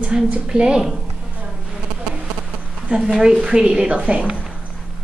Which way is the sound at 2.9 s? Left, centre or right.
Centre.